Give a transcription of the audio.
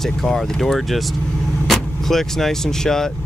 Car. The door just clicks nice and shut.